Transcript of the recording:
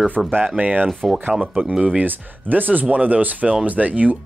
For Batman, for comic book movies, this is one of those films that you